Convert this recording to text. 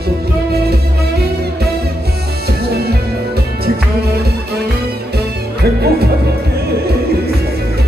행복하게.